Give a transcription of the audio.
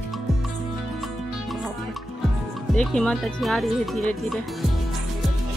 देखिए माता जी आ रही है धीरे धीरे।